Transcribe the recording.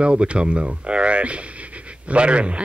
To come, though. All right. Butter and